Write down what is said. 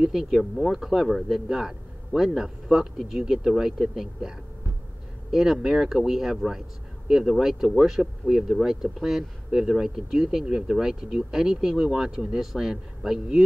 You think you're more clever than God. When the fuck did you get the right to think that? In America, we have rights. We have the right to worship. We have the right to plan. We have the right to do things. We have the right to do anything we want to in this land. But you